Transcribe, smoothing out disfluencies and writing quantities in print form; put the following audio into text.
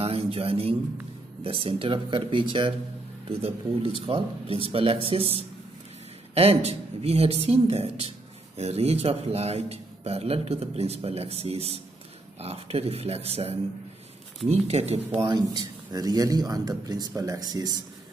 Line joining the center of curvature to the pole is called principal axis. And we had seen that a ray of light parallel to the principal axis after reflection meet at a point really on the principal axis.